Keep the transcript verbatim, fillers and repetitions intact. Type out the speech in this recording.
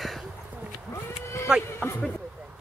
Right, I'm sprinting.